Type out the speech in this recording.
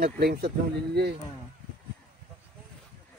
Nag-flame shot yung Lily. Oo.